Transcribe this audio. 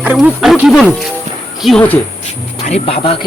আরে ও কি বলু, কি হচ্ছে? আরে বাবাকে।